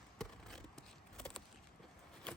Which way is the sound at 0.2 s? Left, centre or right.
Centre.